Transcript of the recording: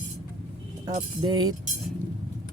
Update.